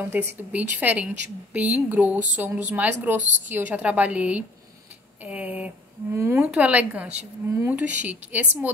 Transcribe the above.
É um tecido bem diferente, bem grosso, é um dos mais grossos que eu já trabalhei. É muito elegante, muito chique. Esse